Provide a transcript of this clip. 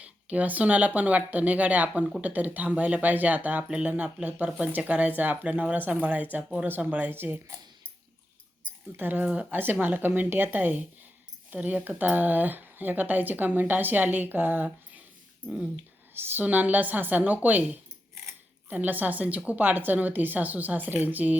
किंवा सुनाला पण वाटतं, नाही गाड्या आपण कुठंतरी थांबायला पाहिजे आता, आपल्याला ना आपलं परपंच करायचा, आपला नवरा सांभाळायचा, पोरं सांभाळायचे. तर असे मला कमेंट येत आहे. तर एका ताईची कमेंट अशी आली का, सुनांना सासा नको आहे, त्यांना सासांची खूप अडचण होती, सासू सासऱ्यांची.